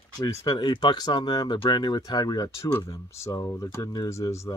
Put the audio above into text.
We spent $8 on them. They're brand new with tag. We got two of them. So the good news is that